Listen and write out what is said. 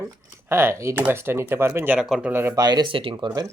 হ্যাঁ, এই ডিভাইসটা নিতে পারবেন যারা কন্ট্রোলারের বাইরে সেটিং করবেন।